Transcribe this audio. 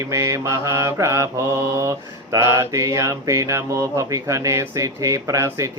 me mahālābho. Tatiyampi namo พระพิฆเนศ siddhi prasiddhi